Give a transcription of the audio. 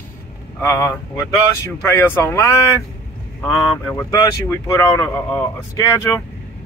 With us, you pay us online. And with us, we put on a schedule.